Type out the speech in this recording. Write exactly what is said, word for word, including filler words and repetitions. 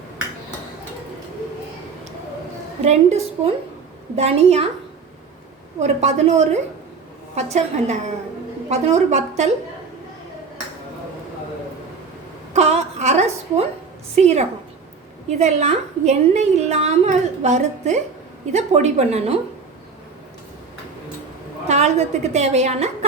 ரெண்டு ஸ்பூன் தனியா, ஒரு பதினோரு பச்சை அந்த பதினோரு வத்தல், கா அரை ஸ்பூன் சீரகம். இதெல்லாம் எண்ணெய் இல்லாமல் வறுத்து இதை பொடி பண்ணணும். தாளிதத்துக்கு தேவையான.